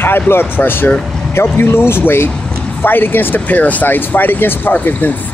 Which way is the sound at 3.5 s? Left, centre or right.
Left.